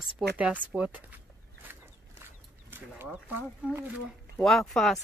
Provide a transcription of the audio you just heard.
Sport, yeah, sport. Walk fast now, you do. Walk fast.